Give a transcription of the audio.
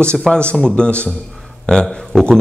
Você faz essa mudança, né? Ou quando